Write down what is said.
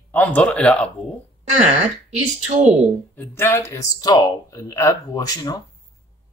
انظر إلى أبوه. Dad is tall. Dad is tall. الأب هو شنو؟